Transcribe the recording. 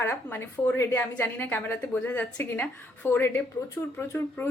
খারাপ, মানে ফোর হেডে, আমি জানি না ক্যামেরাতে বোঝা যাচ্ছে কিনা, ফোর হেডে প্রচুর প্রচুর।